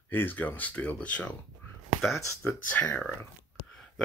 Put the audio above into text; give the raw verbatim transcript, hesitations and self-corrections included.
He's gonna steal the show. That's the terror.